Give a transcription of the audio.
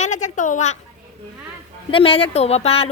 ละจักโตวะ ได้แม่จักโตวะป้า?